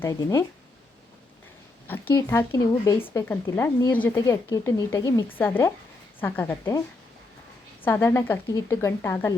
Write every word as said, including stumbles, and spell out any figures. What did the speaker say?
ಇದ್ದೀನಿ. ಅಕ್ಕಿ ಹಿಟ್ಟು ಹಾಕಿ ನೀವು ಬೇಯಿಸ್ಬೇಕಂತಿಲ್ಲ, ನೀರು ಜೊತೆಗೆ ಅಕ್ಕಿ ಹಿಟ್ಟು ನೀಟಾಗಿ ಮಿಕ್ಸ್ ಆದರೆ ಸಾಕಾಗತ್ತೆ. ಸಾಧಾರಣಕ್ಕೆ ಅಕ್ಕಿ ಹಿಟ್ಟು ಗಂಟಾಗಲ್ಲ.